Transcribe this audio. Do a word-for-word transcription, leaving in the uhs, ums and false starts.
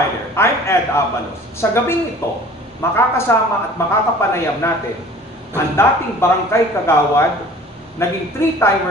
I'm Ed Abalos. Sa gabing ito, makakasama at makakapanayam natin ang dating barangay kagawad, naging three-timer.